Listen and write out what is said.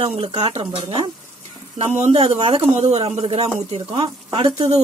உங்களுக்கு காட்டுறேன் பாருங்க. நம்ம வந்து அது வதக்கும் போது ஒரு 50 கிராம் ஊற்றிருக்கோம். அடுத்தது.